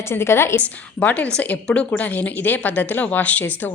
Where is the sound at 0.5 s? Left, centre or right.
Centre.